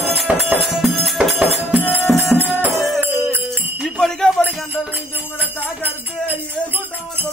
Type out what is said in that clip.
ఇప్పటికప్పటికంటారు ఇంటి ముంగట తాకడితే ఏ.